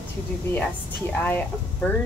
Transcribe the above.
2GB STI version.